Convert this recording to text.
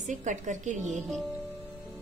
इसे कट करके लिए हैं।